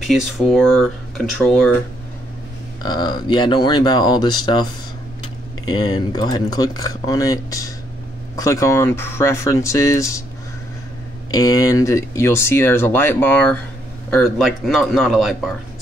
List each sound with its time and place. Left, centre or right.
0.0 s speech: centre
2.8 s speech: centre
11.3 s speech: centre